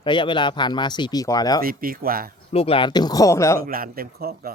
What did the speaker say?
ระยะเวลาผ่านมา 4 ปีกว่าแล้ว 4 ปีกว่า ลูกหลานเต็มคอกแล้ว ลูกหลานเต็มคอกก็